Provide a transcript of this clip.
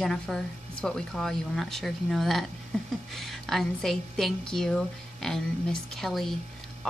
Jennifer, that's what we call you. I'm not sure if you know that. And say thank you. And Miss Kelly.